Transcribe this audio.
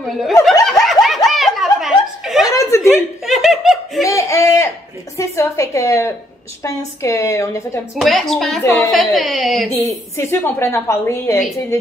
Là. La fraîche. Mais c'est ça, fait que je pense qu'on a fait un petit peu le tour Ouais, je pense qu'on fait, C'est sûr qu'on pourrait en parler, tu sais,